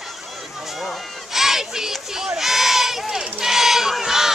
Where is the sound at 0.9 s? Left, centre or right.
Centre.